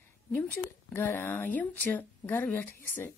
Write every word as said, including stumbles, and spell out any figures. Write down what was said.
यम गर यम गर वेठ हिस्से।